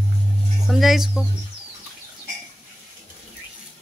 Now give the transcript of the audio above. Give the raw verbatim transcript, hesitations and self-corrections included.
समझा इसको।